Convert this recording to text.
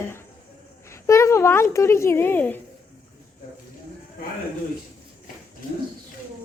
ரொம்ப வால் துடிக்குது.